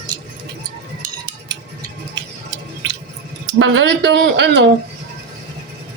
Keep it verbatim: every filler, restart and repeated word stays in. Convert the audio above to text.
Pag ganitong ano,